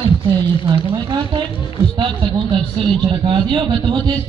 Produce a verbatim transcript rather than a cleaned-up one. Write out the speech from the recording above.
Kvalificējies nākamajai kārtai. Uz starta Guntars Siliņš ar Akādio, gatavoties.